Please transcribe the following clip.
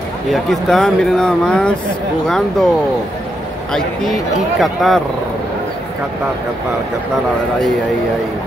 Y aquí está, miren nada más, jugando Haití y Qatar. Qatar, Qatar, Qatar, a ver, ahí, ahí, ahí.